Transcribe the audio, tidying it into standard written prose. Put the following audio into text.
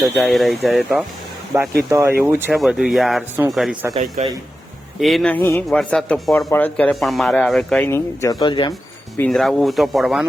તો જાય રહી જાય તો. બાકી તો એવું છે બધું યાર, શું કરી શકાય? કઈ એ નહીં, વરસાદ તો પડ પડ જ કરે, પણ મારે હવે કંઈ નહીં, જતો જ એમ પિંજરાવું તો પડવાનું.